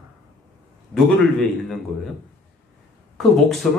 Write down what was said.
누구를 위해 잃는 거예요? 그 목숨을.